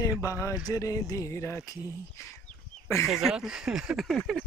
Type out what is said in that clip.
बाजरे दी राखी। शहजाद।